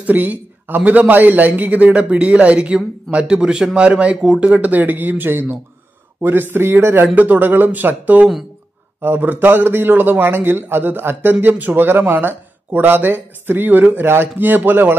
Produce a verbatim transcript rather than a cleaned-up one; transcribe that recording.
സ്ത്രീ അമിതമായി ലൈംഗികതയുടെ പിടിയിലായിരിക്കും, മറ്റു പുരുഷന്മാരുമായി കൂട്ടുകെട്ട് തേടുകയും ചെയ്യുന്നു. ഒരു സ്ത്രീയുടെ രണ്ട് തുടകളും ശക്തവും വൃത്താകൃതിയിലുള്ളതുമാണെങ്കിൽ അത് അത്യന്തം ശുഭകരമാണ്. കൂടാതെ സ്ത്രീ ഒരു രാജ്ഞിയെ പോലെ.